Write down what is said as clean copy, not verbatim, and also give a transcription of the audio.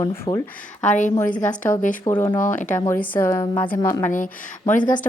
ফুল। আর এই মরিচ গাছটাও বেশ পুরনো। এটা মরিচ মাঝে মানে মরিচ গাছটা।